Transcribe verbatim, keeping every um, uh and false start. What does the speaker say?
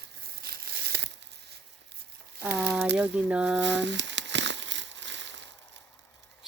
아, 여기는.